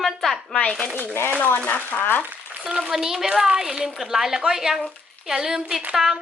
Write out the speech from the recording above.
มาจัดใหม่กันอีกแน่นอนนะคะสำหรับวันนี้บ๊ายบาย อย่าลืมกดไลค์แล้วก็ยังอย่าลืมติดตาม